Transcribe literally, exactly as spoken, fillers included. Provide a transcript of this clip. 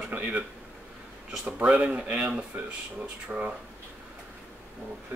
Just gonna eat it, just the breading and the fish. So let's try a little piece.